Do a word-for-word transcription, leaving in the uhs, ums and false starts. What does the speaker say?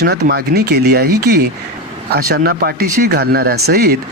मागणी केली आहे की अशांना पाठीशी घालणाऱ्यासहित.